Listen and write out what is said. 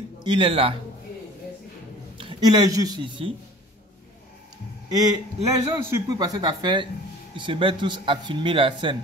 Il est là. Il est juste ici. Et les gens surpris par cette affaire, ils se mettent tous à filmer la scène.